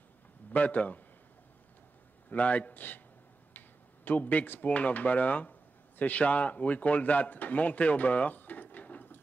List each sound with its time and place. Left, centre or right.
0.5 s a man's voice: left
2.2 s a man's voice: left